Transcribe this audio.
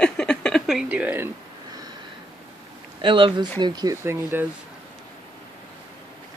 What are you doing? I love this new cute thing he does.